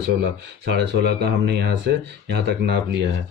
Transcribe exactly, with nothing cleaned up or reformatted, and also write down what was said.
सोलह, साढ़े सोलह का हमने यहाँ से यहाँ तक नाप लिया है।